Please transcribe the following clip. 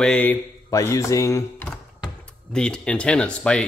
By using the antennas, by